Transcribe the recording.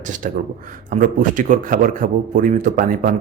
চেষ্টা করব। আমরা পুষ্টিকর খাবার খাবো, পরিমিত পানি পান।